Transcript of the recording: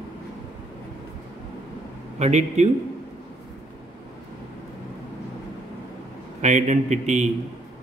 Additive identity.